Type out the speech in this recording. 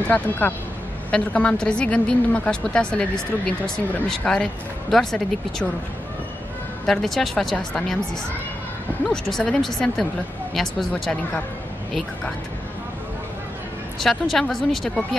Intrat în cap, pentru că m-am trezit gândindu-mă că aș putea să le distrug dintr-o singură mișcare, doar să ridic piciorul. Dar de ce aș face asta, mi-am zis. Nu știu, să vedem ce se întâmplă, mi-a spus vocea din cap. Ei, căcat. Și atunci am văzut niște copii.